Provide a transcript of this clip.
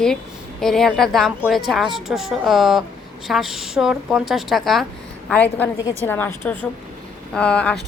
এই রেহালটার দাম পড়েছে 750 টাকা। আরেক দোকানে দেখেছিলাম 800।